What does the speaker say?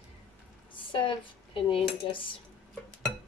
Sieve and then just